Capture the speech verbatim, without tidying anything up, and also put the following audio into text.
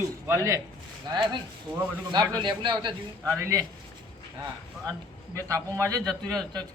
વાલ લે. લાયા છે ને? ઓવે બધું ના, પેલો લેબુ લાવ્યો છે જીવ. અરે લે. હા. અને બે થાપો મારજે, જતું રહે.